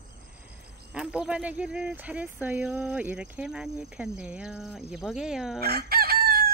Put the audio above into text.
안 뽑아내기를 잘했어요. 이렇게 많이 폈네요. 이게 뭐게요?